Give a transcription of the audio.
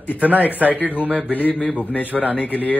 इतना एक्साइटेड हूं मैं, बिलीव मी, भुवनेश्वर आने के लिए।